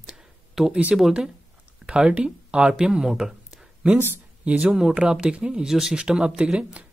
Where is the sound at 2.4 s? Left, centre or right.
Right.